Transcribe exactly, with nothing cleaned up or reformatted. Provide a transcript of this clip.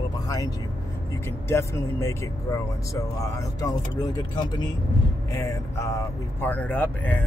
Behind you, you can definitely make it grow. And so uh, I hooked on with a really good company, and uh, we've partnered up, and